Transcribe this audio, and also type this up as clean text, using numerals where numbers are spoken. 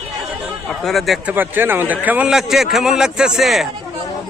আপনারা দেখতে পাচ্ছেন আমাদের কেমন লাগছে, কেমন লাগতেছে?